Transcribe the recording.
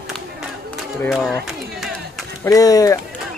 그래요. 우리.